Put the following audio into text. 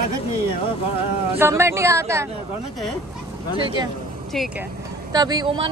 Private नहीं है, वो गवर्नमेंट ही आता है। गवर्नमेंट है। ठीक है, ठीक है। तभी उमा।